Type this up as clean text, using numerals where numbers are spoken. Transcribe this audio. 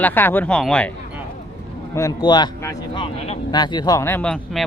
ราคาเพิ่นห้องไว้หมื่นกว่า นาสีทองแล้ว นาสีทองในเมืองแม่